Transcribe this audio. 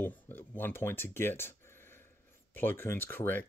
At one point to get Plo Koon's correct.